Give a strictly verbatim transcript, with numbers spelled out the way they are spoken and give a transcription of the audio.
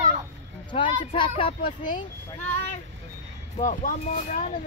Time to pack up, I think. No. What, one more run and